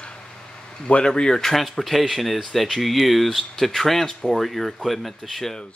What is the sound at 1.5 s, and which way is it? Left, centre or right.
Speech, centre.